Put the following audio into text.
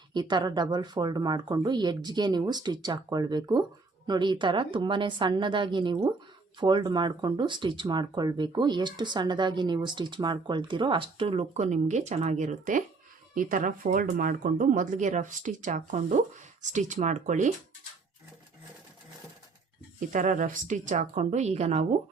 ಈ ಥರ double fold ಮಾಡಿಕೊಂಡು ಎಡ್ಜ್ಗೆ ನೀವು ಸ್ಟಿಚ್ ಹಾಕ್ಕೊಳ್ಬೇಕು. ನೋಡಿ, ಈ ಥರ ತುಂಬಾ ಸಣ್ಣದಾಗಿ ನೀವು ಫೋಲ್ಡ್ ಮಾಡಿಕೊಂಡು ಸ್ಟಿಚ್ ಮಾಡ್ಕೊಳ್ಬೇಕು. ಎಷ್ಟು ಸಣ್ಣದಾಗಿ ನೀವು ಸ್ಟಿಚ್ ಮಾಡ್ಕೊಳ್ತೀರೋ ಅಷ್ಟು ಲುಕ್ಕು ನಿಮಗೆ ಚೆನ್ನಾಗಿರುತ್ತೆ. ಈ ಥರ ಫೋಲ್ಡ್ ಮಾಡಿಕೊಂಡು ಮೊದಲಿಗೆ ರಫ್ ಸ್ಟಿಚ್ ಹಾಕ್ಕೊಂಡು ಸ್ಟಿಚ್ ಮಾಡ್ಕೊಳ್ಳಿ. ಈ ಥರ ರಫ್ ಸ್ಟಿಚ್ ಹಾಕ್ಕೊಂಡು ಈಗ ನಾವು.